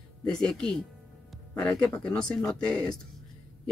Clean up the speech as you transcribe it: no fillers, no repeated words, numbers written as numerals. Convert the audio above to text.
Desde aquí. ¿Para qué? Para que no se note esto.